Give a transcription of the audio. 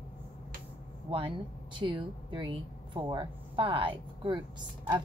1, 2, 3, 4, 5 groups of